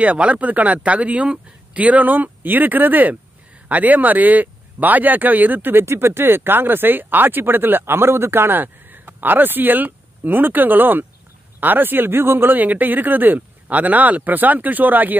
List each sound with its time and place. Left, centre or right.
0.0 s speech: centre